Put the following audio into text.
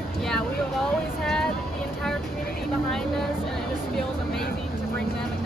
Yeah, we have always had the entire community behind us, and it just feels amazing to bring them.